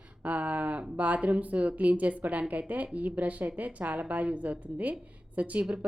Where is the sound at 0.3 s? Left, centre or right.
Right.